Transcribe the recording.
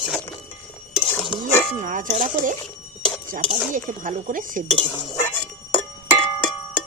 দিয়ে একটু নাড়াচাড়া করে চাপা দিয়ে একে ভালো করে সেদ্ধ করে নেব।